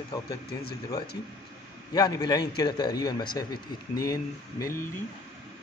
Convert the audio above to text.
وابتدت تنزل دلوقتي، يعني بالعين كده تقريبا مسافة 2 ملي.